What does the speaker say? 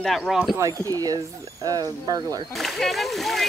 That rock like he is a burglar. Coming for